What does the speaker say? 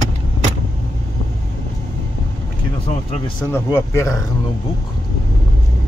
Aqui nós estamos atravessando a rua Pernambuco.